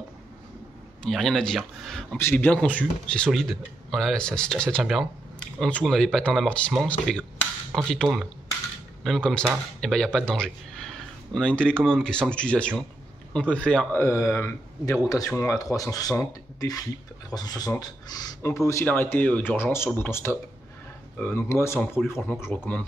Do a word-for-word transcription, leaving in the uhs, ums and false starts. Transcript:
Il n'y a rien à dire. En plus, il est bien conçu, c'est solide. Voilà, ça, ça tient bien. En dessous, on a des patins d'amortissement, ce qui fait que quand il tombe, même comme ça, eh ben, il n'y a pas de danger. On a une télécommande qui est simple d'utilisation. On peut faire euh, des rotations à trois cent soixante, des flips à trois cent soixante. On peut aussi l'arrêter euh, d'urgence sur le bouton stop. Euh, donc moi, c'est un produit franchement que je recommande.